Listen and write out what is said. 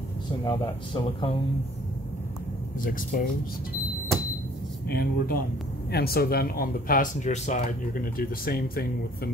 So now that silicone is exposed and we're done. And so then on the passenger side, you're going to do the same thing with the